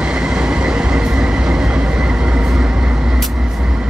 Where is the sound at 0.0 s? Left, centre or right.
Right.